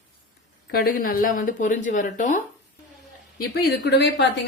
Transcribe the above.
கடுகு நல்லா வந்து பொரிஞ்சு வரட்டும். இப்போ இது கூடவே பாத்தீங்கன்னா